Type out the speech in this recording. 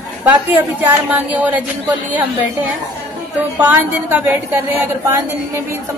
बाकी अभी 4 मांगे और है जिनको लिए हम बैठे हैं, तो 5 दिन का वेट कर रहे हैं। अगर 5 दिन में भी।